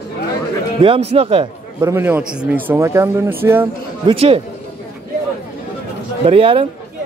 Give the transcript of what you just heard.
Bu ham shunaqa 1 million 300 ming so'm ekan bunisi ham. Buchi? 1,5.